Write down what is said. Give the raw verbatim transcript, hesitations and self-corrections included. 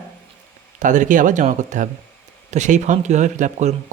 তাদেরকেই আবার জমা করতে হবে। তো সেই ফর্ম কীভাবে ফিল আপ।